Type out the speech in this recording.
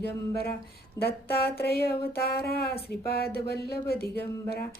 Digambara, Dattatray अवतारा Shripad Vallabh Digambara.